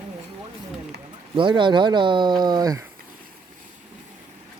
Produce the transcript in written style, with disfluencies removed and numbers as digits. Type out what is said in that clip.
ถอยหน่อยถอยหน่อย